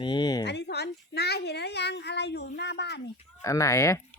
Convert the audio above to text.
นี่ อันนี้สอนนายเห็นแล้วยังอะไรอยู่หน้าบ้านนี่ อันไหน